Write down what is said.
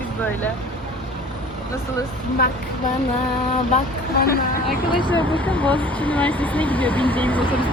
Biz böyle. Nasılız? Bak bana, bak bana. Arkadaşlar bakın, Boğaziçi Üniversitesi'ne gidiyor bineceğimiz otobüs.